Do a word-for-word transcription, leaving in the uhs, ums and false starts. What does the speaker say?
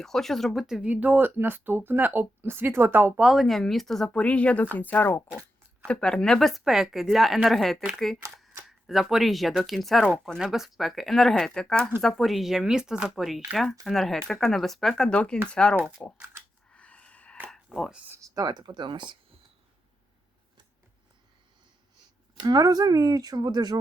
Хочу зробити відео наступне: світло та опалення міста Запоріжжя до кінця року. Тепер небезпеки для енергетики Запоріжжя до кінця року. Небезпеки. Енергетика, Запоріжжя, місто Запоріжжя, енергетика, небезпека до кінця року. Ось, давайте подивимось. Я розумію, що буде.